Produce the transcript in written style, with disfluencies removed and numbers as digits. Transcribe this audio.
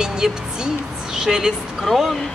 Пенье птиц, шелест крон.